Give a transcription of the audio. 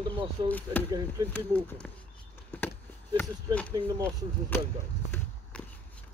The muscles, and you're getting plenty of movement. This is strengthening the muscles as well, guys.